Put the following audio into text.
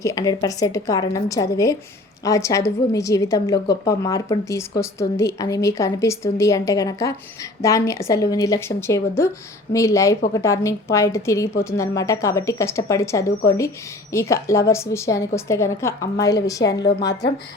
100% కారణం చదువే. ఆ చదువు మీ జీవితంలో గొప్ప మార్పును తీసుకొస్తుంది అని మీకు అనిపిస్తుంది అంటే కనుక దాన్ని అసలు నిర్లక్ష్యం చేయవద్దు. మీ లైఫ్ ఒక టర్నింగ్ పాయింట్ తిరిగిపోతుందన్నమాట. కాబట్టి కష్టపడి చదువుకోండి. ఇక లవర్స్ విషయానికి వస్తే కనుక అమ్మాయిల విషయంలో మాత్రం.